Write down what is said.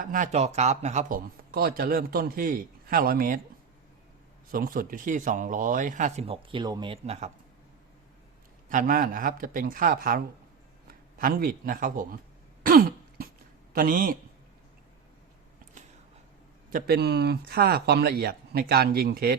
หน้าจอกราฟนะครับผมก็จะเริ่มต้นที่ 500 เมตร สูงสุดอยู่ที่ 256 กิโลเมตรนะครับ ถัดมานะครับจะเป็นค่า pulse width นะครับผม ตัวนี้ จะเป็นค่าความละเอียดในการยิง test.